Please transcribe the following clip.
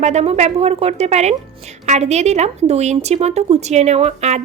বাদামও ব্যবহার করতে পারেন। আর দিয়ে দিলাম 2 ইঞ্চি মতো কুচিয়ে নেওয়া আদা।